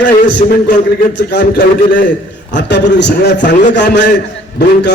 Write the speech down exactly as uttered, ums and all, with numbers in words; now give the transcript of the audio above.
हे सिमेंट कॉन्क्रीटचं काम चालू केलंय. आतापर्यंत सगळ्यात चांगलं काम आहे. दोन काम.